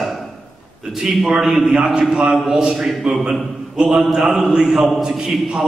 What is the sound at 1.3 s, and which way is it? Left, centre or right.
Speech, centre.